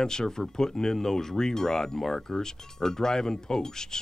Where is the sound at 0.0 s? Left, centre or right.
Centre.